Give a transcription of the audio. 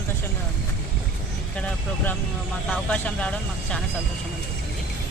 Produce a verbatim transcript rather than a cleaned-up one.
సంతోషంగా ఉంది. ఇక్కడ ప్రోగ్రామ్ మాకు అవకాశం రావడం మాకు చాలా సంతోషం అనిపిస్తుంది.